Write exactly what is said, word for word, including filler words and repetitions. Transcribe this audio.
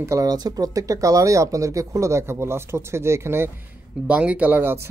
Colour আছে, প্রত্যেকটা কালারই আপনাদেরকে খুলে দেখাবো। লাস্ট হচ্ছে যে এখানে বাঙ্গি কালার আছে।